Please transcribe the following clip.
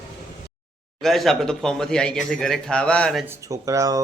Guys, આપણે તો ફોર્મમાંથી આવી ગયા છે ઘરે ખાવા અને છોકરાઓ.